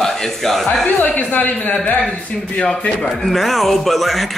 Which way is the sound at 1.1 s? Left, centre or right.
Left.